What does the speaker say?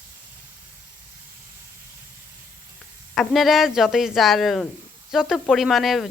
আপনারা যতই যার যত পরিমাণে।